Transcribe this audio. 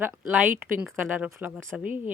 Light pink colour flowers అవి.